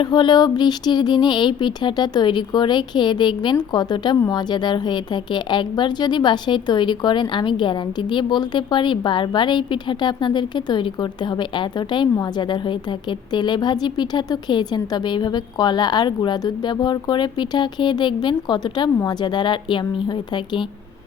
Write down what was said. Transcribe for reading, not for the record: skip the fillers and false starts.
হলেও বৃষ্টির দিনে এই পিঠাটা তৈরি করে খেয়ে দেখবেন কতটা মজাদার হয়ে থাকে। একবার যদি বাসায় তৈরি করেন, আমি গ্যারান্টি দিয়ে বলতে পারি বারবার এই পিঠাটা আপনাদেরকে তৈরি করতে হবে, এতটাই মজাদার হয়ে থাকে। তেলে ভাজি পিঠা তো খেয়েছেন, তবে এইভাবে কলা আর গুঁড়া দুধ ব্যবহার করে পিঠা খেয়ে দেখবেন কতটা মজাদার আর ইয়াম্মি হয়ে থাকে।